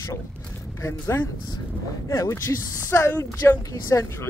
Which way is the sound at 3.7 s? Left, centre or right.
Left.